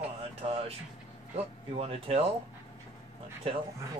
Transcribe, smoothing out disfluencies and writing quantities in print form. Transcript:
Montage. Oh, you want to tell? Want to tell?